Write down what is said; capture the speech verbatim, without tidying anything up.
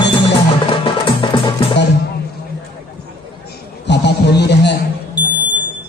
मिला है। खाता खोल लिया है।